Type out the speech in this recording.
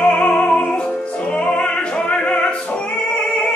Auch solch eine Zeit.